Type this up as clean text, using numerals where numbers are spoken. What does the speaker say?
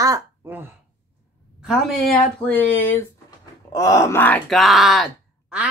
Come here, please. Oh my God.